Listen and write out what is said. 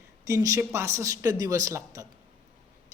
365 दिवस लागतात.